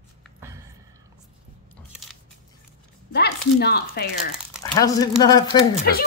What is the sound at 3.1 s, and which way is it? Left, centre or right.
Speech, left.